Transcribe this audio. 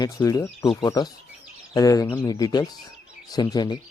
Minutes video, 2 photos, అదేవిధంగా మీ details send చేయండి.